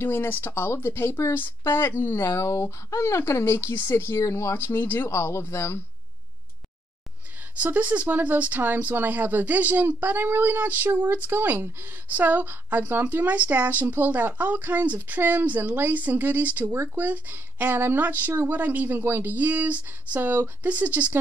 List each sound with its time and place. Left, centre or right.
0.0 s speech: left
7.5 s speech: centre